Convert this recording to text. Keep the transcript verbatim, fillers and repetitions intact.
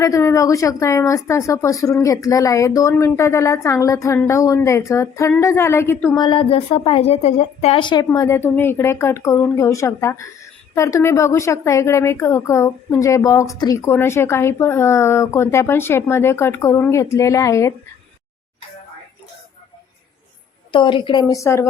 तुम्ही बघू शकता, हे मस्त असं पसरून घेतलेलं आहे. दोन मिनटं त्याला चांगलं थंड होऊन द्यायचं. थंड झालं की तुम्हाला जसं पाहिजे त्याच्या त्या शेपमध्ये तुम्ही इकडे कट करून घेऊ शकता. तर तुम्ही बघू शकता, इकडे मी क क म्हणजे बॉक्स, त्रिकोण असे काही पण कोणत्या पण शेपमध्ये कट करून घेतलेले आहेत. तर इकडे मी सर्व.